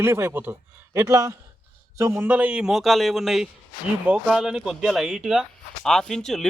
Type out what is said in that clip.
Relief అయిపోతుంది. ఎట్లా? So ముందర ఈ మోకాలు ఏమున్నాయి, ఈ మోకాలని కొద్దిగా లైట్గా హాఫ్ ఇంచ్.